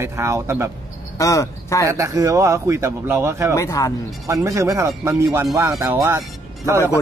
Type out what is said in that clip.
ทาวแต่แบบ เออ ใช่ แต่คือว่าคุยแต่แบบเราก็แค่แบบ ไม่ทัน มันไม่เชิงไม่ทันหรอกมันมีวันว่างแต่ว่า เราไป